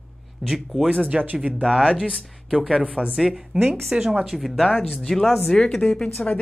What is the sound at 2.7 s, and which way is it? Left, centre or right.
Speech, right.